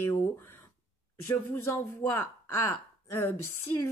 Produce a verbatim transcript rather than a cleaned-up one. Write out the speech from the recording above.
Je vous envoie à euh, Sylvie.